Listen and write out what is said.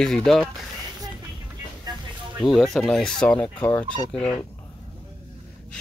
Daisy Duck. Ooh, that's a nice Sonic car. Check it out.